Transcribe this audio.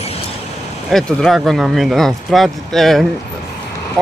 Eto, drago nam je da nas pratite.